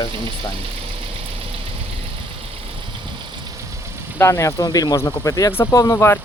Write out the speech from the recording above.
Стані. Даний автомобіль можна купити як за повну вартість.